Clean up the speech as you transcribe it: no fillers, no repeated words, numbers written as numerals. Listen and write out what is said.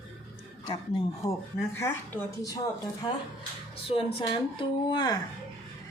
กับ 16 นะคะ ตัวที่ชอบนะคะ ส่วน 3 ตัว